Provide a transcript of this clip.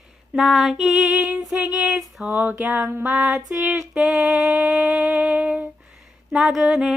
나 인생의 석양 맞을 때 나그네.